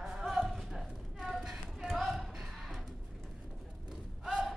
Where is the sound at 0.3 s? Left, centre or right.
Centre.